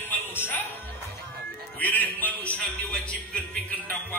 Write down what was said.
Manusia wireh manusia diwajibkeun pikeun tapa.